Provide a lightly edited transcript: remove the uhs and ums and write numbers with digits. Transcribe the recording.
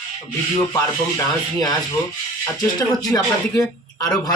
Video, perform, dance নিয়ে আসবো। আর চেষ্টা করছি আপনাদেরকে আরও ভালো।